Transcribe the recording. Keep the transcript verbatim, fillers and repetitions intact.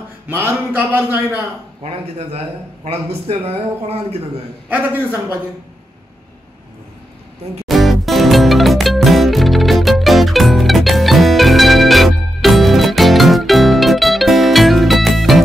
मारून काबार जायना. कोणाक कितें जाय, कोणाक नुस्तें जाय वो कोणाक कितें जाय, आतां कितें सांगपाचें? Thank you.